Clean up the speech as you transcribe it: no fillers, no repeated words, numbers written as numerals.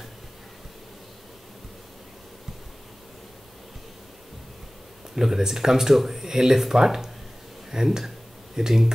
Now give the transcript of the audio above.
Look at this, it comes to elif part and it